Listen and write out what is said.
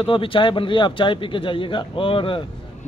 तो अभी चाय बन रही है, आप चाय पी के जाइएगा। और।